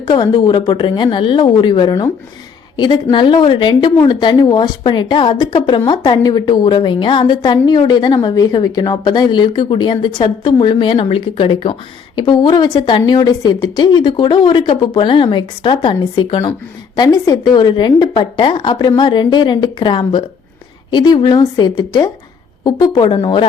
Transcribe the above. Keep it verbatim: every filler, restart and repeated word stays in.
வந்து ஊற போட்டுருங்க. நல்லா ஊறி வரணும். இதுக்கு நல்ல ஒரு ரெண்டு மூணு தண்ணி வாஷ் பண்ணிவிட்டு அதுக்கப்புறமா தண்ணி விட்டு ஊற வைங்க. அந்த தண்ணியோடய தான் நம்ம வேக வைக்கணும். அப்போ தான் இதில் இருக்கக்கூடிய அந்த சத்து முழுமையாக நம்மளுக்கு கிடைக்கும். இப்போ ஊற வச்ச தண்ணியோட சேர்த்துட்டு இது கூட ஒரு கப்பு போல் நம்ம எக்ஸ்ட்ரா தண்ணி சேர்க்கணும். தண்ணி சேர்த்து ஒரு ரெண்டு பட்டை, அப்புறமா ரெண்டே ரெண்டு கிராம்பு, இது இவ்வளோ சேர்த்துட்டு உப்பு போடணும். ஒரு